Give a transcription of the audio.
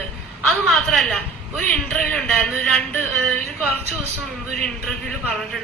അത് മാത്രല്ല, ഒരു ഇന്റർവ്യൂ ഉണ്ടായിരുന്നു കുറച്ച് ദിവസം മുമ്പ് ഒരു ഇന്റർവ്യൂവിൽ പറഞ്ഞിട്ടുണ്ട്.